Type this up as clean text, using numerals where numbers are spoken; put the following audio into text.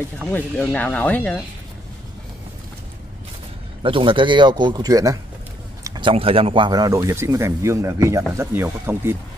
Không có đường nào nổi hết trơn. Nói chung là cái câu chuyện đó trong thời gian vừa qua phải nói là đội hiệp sĩ Nguyễn Thành Bình Dương đã ghi nhận là rất nhiều các thông tin.